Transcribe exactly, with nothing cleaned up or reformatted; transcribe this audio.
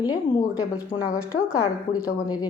ಇಲ್ಲಿ ಮೂರು table spoon ಆಗೋಷ್ಟು ಖಾರದ ಪುಡಿ ತೊಗೊಂಡಿದ್ದೀನಿ.